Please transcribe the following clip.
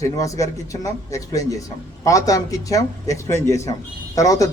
శ్రీనివాస్ గారికి ఇచ్చున్నాం, ఎక్స్ప్లెయిన్ చేసాం. పాత ఆమెకి ఇచ్చాం, ఎక్స్ప్లెయిన్ చేసాం. తర్వాత.